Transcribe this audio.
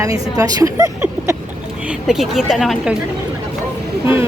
Aming sitwasyon. Nakikita naman kami.